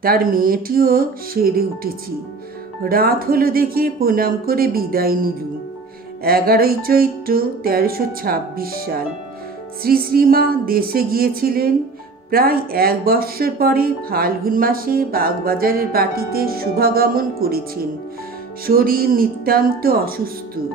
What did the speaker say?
তার মেয়েটিও সেরে উঠেছে। রাত হলো দেখে প্রণাম করে বিদায় নিল। 11ই চৈত্র 1326 সাল শ্রী শ্রীমা দেশে গিয়েছিলেন। প্রায় এক বৎসর পরে ফাল্গুন মাসে বাগবাজারের বাটিতে শুভাগমন করেছেন। শরীর নিতান্ত অসুস্থ।